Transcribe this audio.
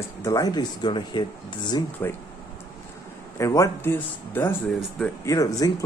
The light is going to hit the zinc plate. And what this does is, zinc